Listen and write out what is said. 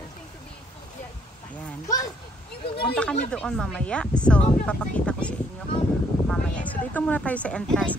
Ayan. Punta kami doon mamaya. So, ipapakita ko sa inyo mamaya. So, dito muna tayo sa entrance.